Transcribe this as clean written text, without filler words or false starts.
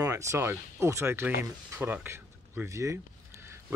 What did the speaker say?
Right, so Autogleam product review.